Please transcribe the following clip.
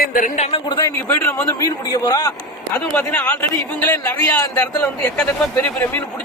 இந்த ரெண்டு அண்ணன் கூட தான் இன்னைக்கு போயிட்டு நம்ம வந்து மீன் பிடிக்க போறோம். அதுவும் பாத்தீங்கன்னா ஆல்ரெடி இவங்களே நிறைய இந்த இடத்துல வந்து எக்கச்சக்கமா பெரிய பெரிய மீன்.